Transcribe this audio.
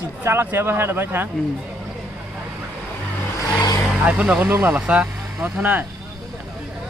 Chalak se ba hai bai tha. iPhone rogo nukna lasa. No thanai.